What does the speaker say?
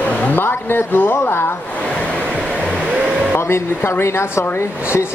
Magnet Lola. I mean Karina, sorry. She's